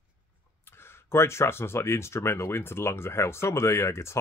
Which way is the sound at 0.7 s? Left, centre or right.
Left.